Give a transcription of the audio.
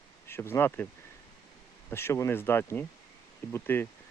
Щоб знати, на що вони здатні, і бути.